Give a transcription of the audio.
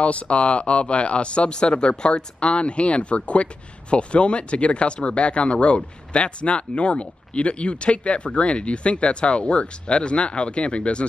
Of a subset of their parts on hand for quick fulfillment to get a customer back on the road. That's not normal. You take that for granted. You think that's how it works. That is not how the camping business